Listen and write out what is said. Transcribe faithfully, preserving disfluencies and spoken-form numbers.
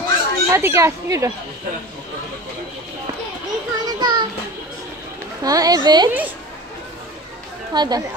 Hadi gel yürü. Bir tane daha. Ha evet. Hadi.